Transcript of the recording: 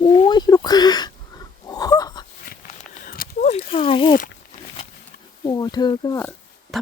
อุ้ยลูกค้า โอ้ยขาเห็ด โอ้เธอก็